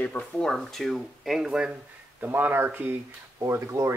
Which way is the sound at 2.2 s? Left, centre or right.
Right.